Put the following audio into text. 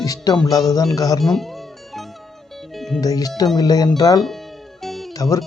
இஷ்டம் இல்லாததான் காரணம். இந்த இஷ்டம் இல்லை என்றால் தவிர்க்க.